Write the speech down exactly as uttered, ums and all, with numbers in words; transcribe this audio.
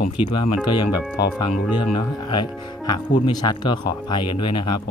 ผมคิดว่ามันก็ยังแบบพอฟังรู้เรื่องเนาะ หากพูดไม่ชัดก็ขออภัยกันด้วยนะครับ